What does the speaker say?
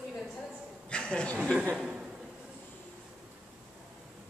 이면 찾았어요.